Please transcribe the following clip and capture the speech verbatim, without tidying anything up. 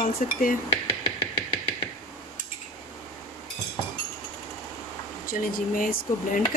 डाल सकते हैं। चलें जी, मैं इसको ब्लेंड कर।